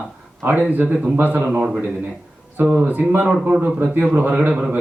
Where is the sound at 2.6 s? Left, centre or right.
Right.